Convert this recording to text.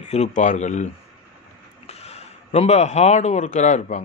இருப்பார்கள். ரொம்ப ஹார்டு ஒர்க்கராக இருப்பாங்க.